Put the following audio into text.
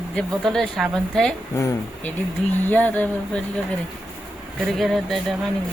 যে বোতলে সাবান থাকে, এটি ধুইয়া তারপর পরিষ্কার করে করে করে এটা পানি।